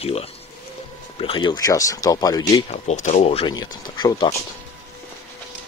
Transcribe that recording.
Приходил в час толпа людей, а 1:30 уже нет. Так что вот так вот.